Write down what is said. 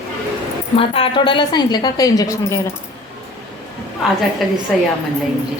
मग आता आठवड्याला सांगितलं का काही इंजेक्शन घ्यायला? आज 8 दिवसा या म्हणलं इंजेक्शन.